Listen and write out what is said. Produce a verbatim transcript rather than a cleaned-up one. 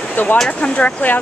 The water come directly out.